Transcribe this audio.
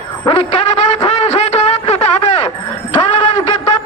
উনি কেন বলেছেন সেই জবাব দিতে হবে। জনগণকে।